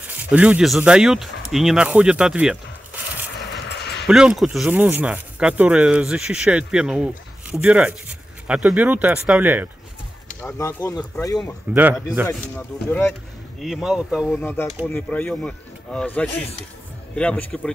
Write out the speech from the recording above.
Люди задают и не находят ответ. Пленку-то же нужно, которая защищает пену, убирать. А то берут и оставляют. А на оконных проемах да, обязательно надо убирать. И мало того, надо оконные проемы зачистить. Тряпочкой.